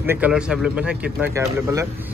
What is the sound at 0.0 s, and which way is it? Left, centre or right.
Speech, centre.